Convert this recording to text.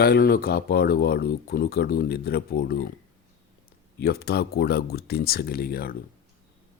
ఇశ్రాయేలును కాపాడువాడు కునుకడు, నిద్రపోడు. యెఫ్తా కూడా గుర్తించగలిగాడు.